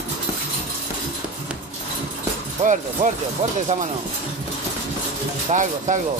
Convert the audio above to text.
Fuerte, fuerte, fuerte esa mano. Salgo, salgo.